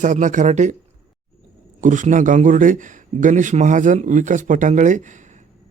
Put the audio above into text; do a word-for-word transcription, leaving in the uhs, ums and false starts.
Sadhana Kharate, Krishna Gangurde, Ganesh Mahajan, Vikas Phatangale.